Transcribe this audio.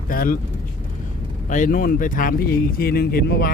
แต่ไปนู่นไปถามพี่หญิงอีกทีหนึ่งเห็นเมื่อวาน